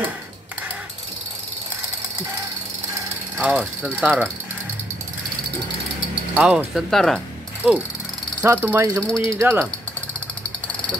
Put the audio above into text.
Awas tentara. Awas tentara. Oh, satu main sembunyi di dalam.